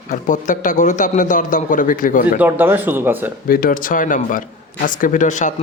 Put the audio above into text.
আর প্রত্যেকটা গরুতে আপনি দরদাম করে বিক্রি করবেন। দরদামের সুযোগ আছে। ভিডিওর 6 নাম্বার। আজকে ভিডিওর 7।